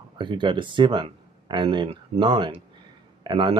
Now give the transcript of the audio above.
I could go to 7 and then 9. And I